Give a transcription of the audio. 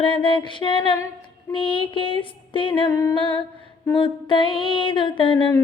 ప్రదక్షిణం నీకిస్తినమ్మ ముత్తైదుతనం.